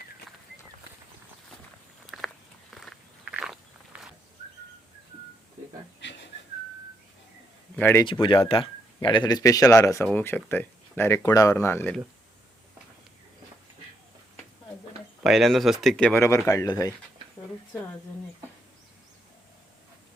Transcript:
गाडीची पूजा आता. गाडीसाठी स्पेशल हार असा बघू शकताय, डायरेक्ट कुडावरनं आणलेलो. पहिल्यांदा स्वस्तिक ते बरोबर काढलं साई. करूच अजून एक.